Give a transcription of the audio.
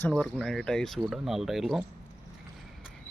వరకు ఉన్నాయండి టైర్స్ కూడా, నాలుగు టైర్లు.